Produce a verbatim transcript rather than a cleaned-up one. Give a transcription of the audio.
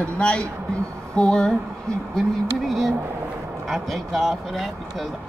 The night before he, when he went in, I thank God for that because